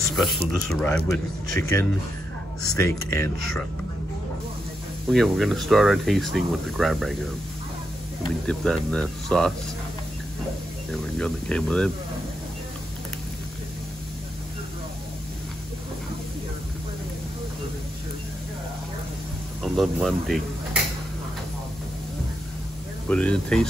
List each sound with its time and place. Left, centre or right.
0.0 s speech: centre
5.1 s speech: centre
8.5 s speech: centre
10.9 s speech: centre
19.6 s speech: centre
23.0 s speech: centre